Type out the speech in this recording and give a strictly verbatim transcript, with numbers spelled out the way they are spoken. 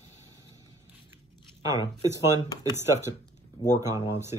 I don't know. It's fun. It's stuff to work on while I'm sitting.